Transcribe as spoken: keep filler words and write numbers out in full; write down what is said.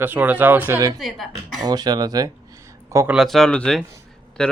सोडाचं औषध आहे, औषधाच आहे. खोकला चालूच आहे. तर.